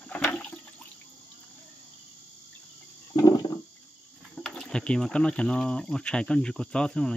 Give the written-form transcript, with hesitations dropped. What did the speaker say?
Thật kỳ mà cái nó cho nó ô chạy con có gió xong.